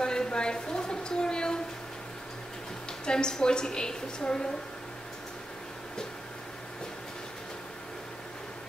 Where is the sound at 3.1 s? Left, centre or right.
Centre.